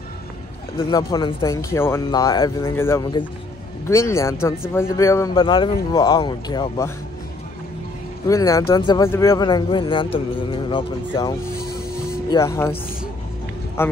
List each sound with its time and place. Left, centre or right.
0.7 s speech: centre
8.3 s speech: centre
13.8 s a man's voice: centre